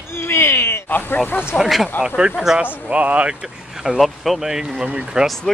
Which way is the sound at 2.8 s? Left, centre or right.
Right.